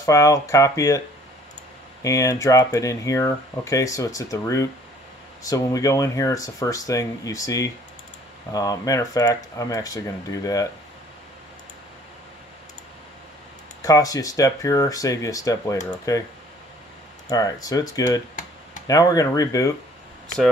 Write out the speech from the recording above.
File, copy it, and drop it in here. Okay, so it's at the root. So when we go in here, it's the first thing you see. Matter of fact, I'm actually going to do that. Cost you a step here, save you a step later, okay? All right, so it's good. Now we're going to reboot. So